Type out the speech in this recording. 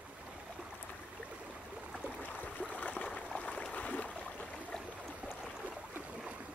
(no speech)